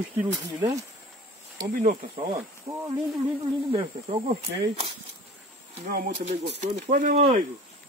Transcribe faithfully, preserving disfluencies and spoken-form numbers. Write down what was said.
Estilozinho, né? Combinou, pessoal, ó. Ficou lindo, lindo, lindo mesmo, pessoal. Eu gostei. Meu amor também gostou, não foi, meu anjo?